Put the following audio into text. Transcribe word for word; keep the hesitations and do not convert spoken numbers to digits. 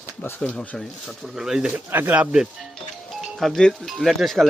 বাস, কোনো সমস্যা নেই, শর্টফট করবো। এই দেখেন, একটা আপডেট খাদ্যের লেটেস্ট কালেকশন।